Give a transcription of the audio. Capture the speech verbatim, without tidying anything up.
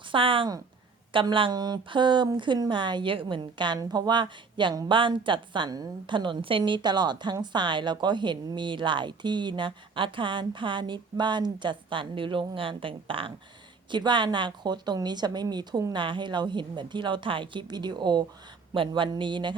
สร้างกำลังเพิ่มขึ้นมาเยอะเหมือนกัน เพราะว่าอย่างบ้านจัดสรรถนนเส้นนี้ตลอดทั้งสายเราก็เห็นมีหลายที่นะ อาคารพาณิชย์บ้านจัดสรรหรือโรงงานต่างๆ คิดว่าอนาคตตรงนี้จะไม่มีทุ่งนาให้เราเห็นเหมือนที่เราถ่ายคลิปวิดีโอเหมือนวันนี้นะคะ